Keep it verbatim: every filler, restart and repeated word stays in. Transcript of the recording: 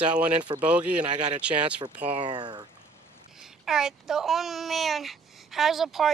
That one in for bogey, and I got a chance for par. All right, the old man has a par.